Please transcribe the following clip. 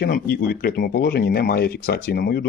Чином і у відкритому положенні немає фіксації, на мою думку.